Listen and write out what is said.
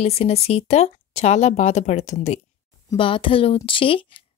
తెలిసిన సీత చాలా బాధపడుతుంది. బాధలోంచి